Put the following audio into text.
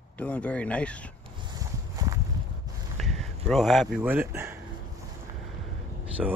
Doing very nice. Real happy with it. So.